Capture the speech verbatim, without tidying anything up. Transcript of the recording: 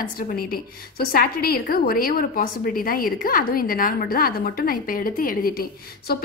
Consider பண்ணிட்டேன். So Saturday இருக்க ஒரே ஒரு பாசிபிலிட்டி தான் இருக்குது, அதுவும் இந்த நாள் மட்டும் தான். அதை மட்டும் நான் இப்போ எடுத்து எழுதிட்டேன். ஸோ.